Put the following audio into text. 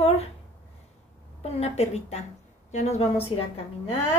Con una perrita. Ya nos vamos a ir a caminar.